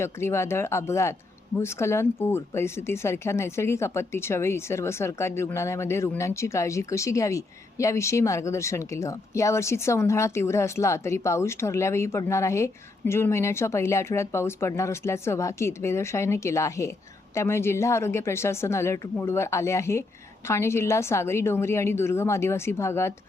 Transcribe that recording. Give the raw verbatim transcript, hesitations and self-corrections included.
चक्रीवादळ, अपघात, भूस्खलन, पूर परिस्थितीसारख्या नैसर्गिक आपत्तीच्या वेळी सर्व सरकारी रुग्णालयामध्ये रुग्णांची काळजी कशी घ्यावी याविषयी मार्गदर्शन केलं. यावर्षीचा उन्हाळा तीव्र असला तरी पाऊस ठरल्यावेळी पडणार आहे. जून महिन्याच्या पहिल्या आठवड्यात पाऊस पडणार असल्याचं भाकीत वेधशाळेने केलं आहे. त्यामुळे जिल्हा आरोग्य प्रशासन अलर्ट मोडवर आले आहे. ठाणे जिल्हा सागरी, डोंगरी आणि दुर्गम आदिवासी भागात.